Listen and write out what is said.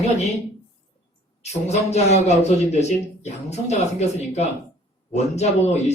당연히 중성자가 없어진 대신 양성자가 생겼으니까 원자번호